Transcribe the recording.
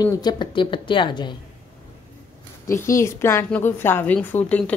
नीचे पत्ते पत्ते आ जाएं। देखिए इस प्लांट में कोई फ्लावरिंग फ्रूटिंग तो।